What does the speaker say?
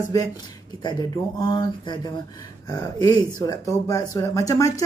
Tasbih, kita ada doa, kita ada solat taubat, solat macam-macam.